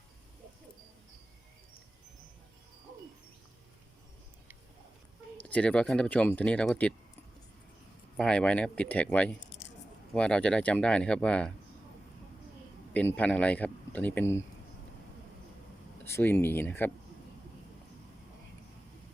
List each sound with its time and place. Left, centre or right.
5.4 s speech: centre
8.1 s speech: centre
9.5 s a sound: left
10.2 s speech: centre
12.9 s speech: centre
16.0 s speech: centre